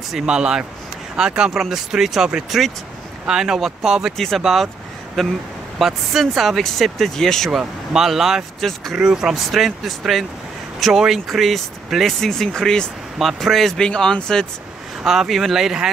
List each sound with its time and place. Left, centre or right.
0.2 s speech: centre
5.2 s speech: centre
7.5 s speech: centre
8.5 s speech: centre
8.9 s speech: centre
11.2 s speech: centre
13.2 s speech: centre
13.7 s speech: centre
15.0 s speech: centre